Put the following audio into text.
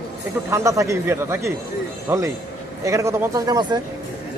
একটু ঠান্ডা থাকে ইউরিয়াটা নাকি ধরলেই। এখানে কত 50 গ্রাম আছে?